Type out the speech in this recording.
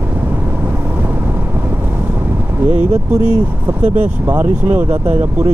ये इगतपुरी सबसे बेस्ट बारिश में हो जाता है, जब पूरे